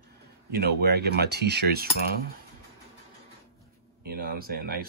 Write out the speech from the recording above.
You know where I get my t-shirts from. You know what I'm saying? Nice.